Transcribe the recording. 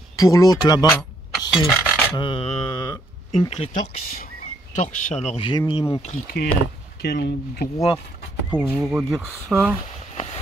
Pour l'autre là-bas, c'est une clé Torx. Torx, alors j'ai mis mon cliquet à quel endroit pour vous redire ça.